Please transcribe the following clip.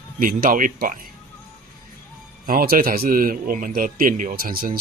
0到100。然后这一台是我们的电流产生。